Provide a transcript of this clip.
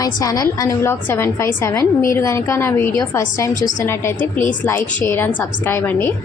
My channel Anu vlog 757. మీరు కనుక నా video first time చూస్తున్నట్టయితే please like, share and subscribe అండి.